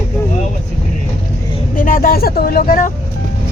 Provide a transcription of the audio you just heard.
Kawawa si Greg. Dinadaan sa tulog, ano?